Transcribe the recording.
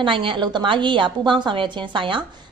နိုင်ငံအလုပ်သမားရေးရာပူးပေါင်းဆောင်ရွက်ခြင်းဆိုင်ရာ။